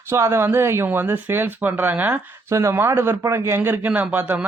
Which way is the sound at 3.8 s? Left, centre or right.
Right.